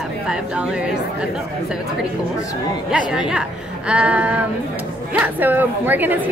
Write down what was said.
$5 a film, so it's pretty cool. Sweet. Yeah. So Morgan is here.